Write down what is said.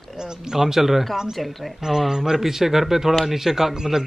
काम चल रहा है। काम चल रहा है। हाँ, हमारे पीछे घर पे थोड़ा नीचे का मतलब।